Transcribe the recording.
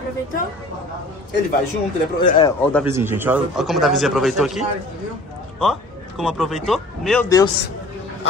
Aproveitou? Ele vai junto, ele ó o Davizinho, gente. Ó como o Davizinho aproveitou aqui. Ó, como aproveitou. Meu Deus.